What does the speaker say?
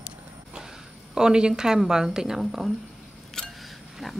បងនេះយើងថែមអំបិលបន្តិចណាបងប្អូន។ ដាក់